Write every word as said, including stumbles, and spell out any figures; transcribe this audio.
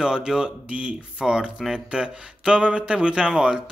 Episodio di Fortnite. Dove avete avuto una volta.